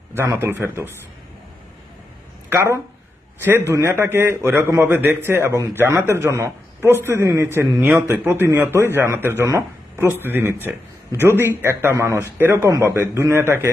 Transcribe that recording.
জান্নাতুল ফেরদৌস। কারণ সে দুনিয়াটাকে ওইরকমভাবে দেখছে এবং জান্নাতের জন্য প্রস্তুতি নিচ্ছে, প্রতিনিয়তই জান্নাতের জন্য প্রস্তুতি নিচ্ছে। যদি একটা মানুষ এরকমভাবে দুনিয়াটাকে